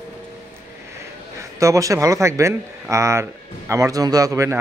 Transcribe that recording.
তো অবশ্যই ভালো থাকবেন আর আমার জন্য দোয়া করবেন।